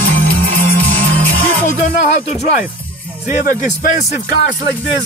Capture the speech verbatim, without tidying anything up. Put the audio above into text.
People don't know how to drive. They have expensive cars like this.